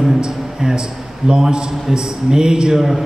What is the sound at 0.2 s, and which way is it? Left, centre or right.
A man's voice, right.